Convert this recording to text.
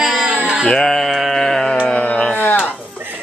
Yeah.